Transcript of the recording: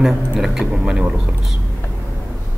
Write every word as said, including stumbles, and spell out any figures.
نركبهم manual وخلاص.